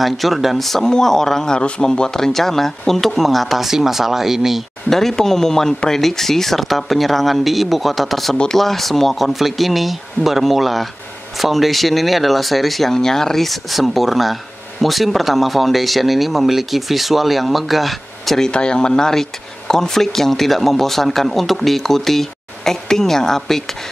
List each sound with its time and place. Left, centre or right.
0.0 s speech: centre
4.8 s speech: centre
18.5 s speech: centre